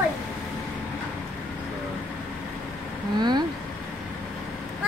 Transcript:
Hmm?